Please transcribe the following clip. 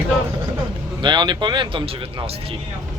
No ja nie pamiętam dziewiętnastki.